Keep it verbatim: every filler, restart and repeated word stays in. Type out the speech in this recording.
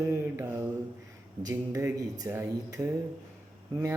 डाव जिंदगीचा इथं. म्या.